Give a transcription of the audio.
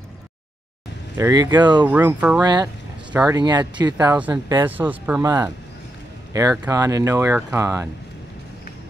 There you go, room for rent, starting at 2,000 pesos per month. Aircon and no aircon.